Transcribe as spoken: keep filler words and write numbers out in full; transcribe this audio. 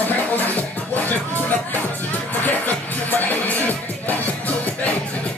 Papers, watching when the rappers,